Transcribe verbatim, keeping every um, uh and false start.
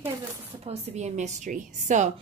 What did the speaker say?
Because this is supposed to be a mystery. So.